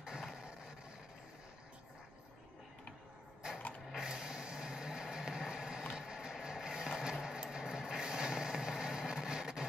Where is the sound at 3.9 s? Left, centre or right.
Centre.